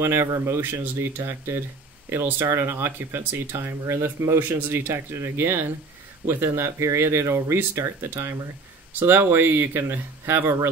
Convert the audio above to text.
Whenever motion's detected, it'll start an occupancy timer, and if motion's detected again within that period, it'll restart the timer. So that way you can have a